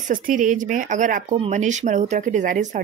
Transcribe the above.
सस्ती रेंज में अगर आपको मनीष मल्होत्रा की डिजाइनिंग।